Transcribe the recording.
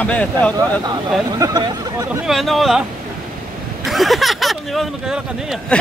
Este es otro nivel, no, ¿verdad? Otro nivel se me cayó la canilla.